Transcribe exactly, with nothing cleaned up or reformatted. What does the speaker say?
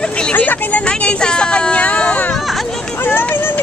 Ang laki na ni Casey sa kanya. Ang laki na. Ang laki na ni.